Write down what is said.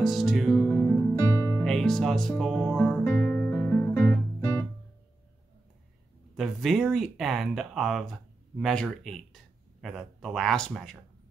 Sus2, A sus4. The very end of measure 8, or the last measure.